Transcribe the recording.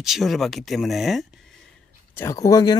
치료를 받기 때문에. 자, 그 관계는.